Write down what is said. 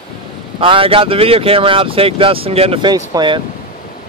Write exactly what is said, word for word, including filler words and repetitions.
All right, I got the video camera out to take Dustin getting a face plant.